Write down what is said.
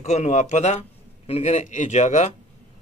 کو نو اپدا، من کنے اے جاگہ۔